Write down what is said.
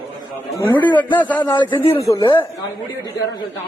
முடி வெட்டினா சார் நாளைக்கு செஞ்சிரும் சொல்லு. நான் முடி வெட்டி தரேன்னு சொல்லிட்டான்.